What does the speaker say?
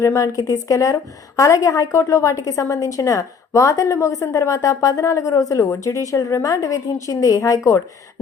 Remand కి తీసుకెళ్లారు. అలాగే హైకోర్టులో వాటికి సంబంధించిన వాదనలు ముగిసిన తర్వాత 14 రోజులు జ్యుడిషియల్ రిమాండ్ విధించింది హైకోర్టు.